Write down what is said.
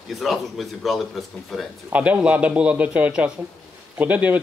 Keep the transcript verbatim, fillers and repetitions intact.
І зразу ж ми зібрали прес-конференцію. А де влада була до цього часу? Куди дивиться?